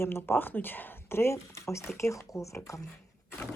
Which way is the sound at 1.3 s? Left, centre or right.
Left.